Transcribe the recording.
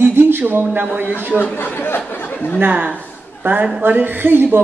دیدین شما اون نمایش رو؟ نه. بعد آره خیلی با.